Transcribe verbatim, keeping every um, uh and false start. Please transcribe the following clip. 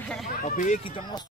अबे कितना।